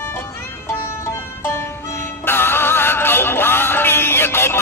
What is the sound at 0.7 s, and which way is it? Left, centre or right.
Music, left.